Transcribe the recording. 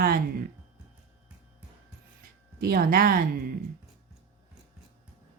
뛰어난.